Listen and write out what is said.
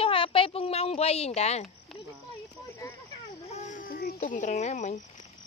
ចុះពេលពងម៉ោង8ឯងតាទុំត្រង់ណាមិញ។